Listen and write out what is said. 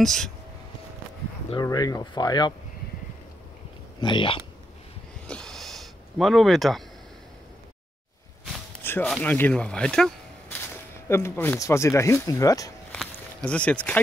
The Ring of Fire. Naja. Manometer. Tja, dann gehen wir weiter. Übrigens, was ihr da hinten hört, das ist jetzt kein